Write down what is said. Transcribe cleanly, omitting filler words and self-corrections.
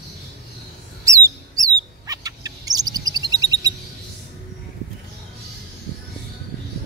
(no speech)